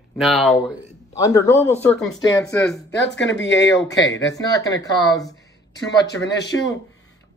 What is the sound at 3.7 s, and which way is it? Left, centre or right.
Speech, centre.